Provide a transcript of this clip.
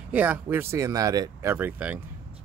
Yeah, we're seeing that at everything.